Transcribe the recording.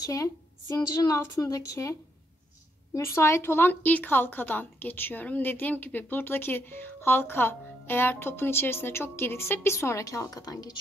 Zincirin altındaki müsait olan ilk halkadan geçiyorum. Dediğim gibi buradaki halka eğer topun içerisinde çok girikse bir sonraki halkadan geçiyorum.